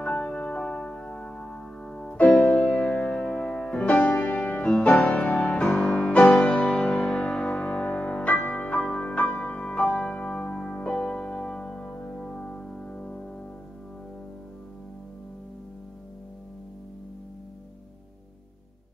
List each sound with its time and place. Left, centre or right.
0.0 s music: left
2.5 s music: left; by 12.8 s centre
12.9 s music: left